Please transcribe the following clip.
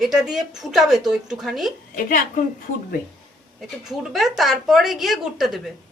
এটা দিয়ে ফুটাবে তো একটুখানি? এটা এখন ফুটবে, একটু ফুটবে, তারপরে গিয়ে গুড়টা দেবে।